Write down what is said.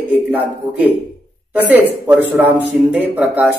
एकनाथ घुगे तसेच परशुराम शिंदे, प्रकाश.